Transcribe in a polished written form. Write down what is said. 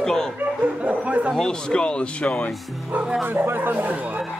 Skull. The whole skull is showing.